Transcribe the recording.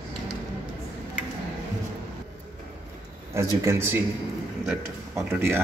As you can see that already I